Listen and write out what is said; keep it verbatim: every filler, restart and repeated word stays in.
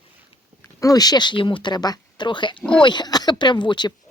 Ну, ще ж йому треба трохи. Ой, прям в очі.